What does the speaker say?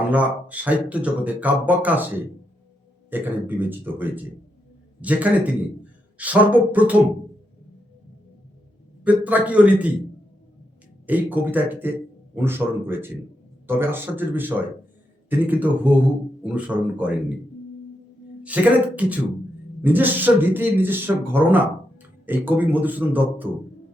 বাংলা সাহিত্য জগতে কাব্যাকাশে এখানে বিবেচিত হয়েছে, যেখানে তিনি সর্বপ্রথম পেত্রাকীয় রীতি এই কবিতাটিতে অনুসরণ করেছেন। তবে আশ্চর্যের বিষয়, তিনি কিন্তু হুবহু অনুসরণ করেননি। সেখানে কিছু নিজস্ব রীতি, নিজস্ব ঘরনা এই কবি মধুসূদন দত্ত।